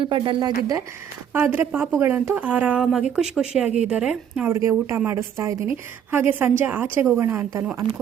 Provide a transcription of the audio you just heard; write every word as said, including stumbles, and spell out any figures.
ಸ್ವಲ್ಪ ಡಲ್ ಆಗಿದ್ದೆ. ಆದರೆ ಪಾಪುಗಳಂತೂ ಆರಾಮಾಗಿ ಖುಷಿ ಖುಷಿಯಾಗಿ ಇದ್ದಾರೆ. ಅವ್ರಿಗೆ ಊಟ ಮಾಡಿಸ್ತಾ ಇದ್ದೀನಿ. ಹಾಗೆ ಸಂಜೆ ಆಚೆಗೆ ಹೋಗೋಣ ಅಂತಲೂ ಅನ್ಕೊ.